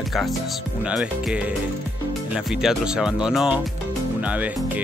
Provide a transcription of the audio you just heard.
Casas. Una vez que el anfiteatro se abandonó, una vez que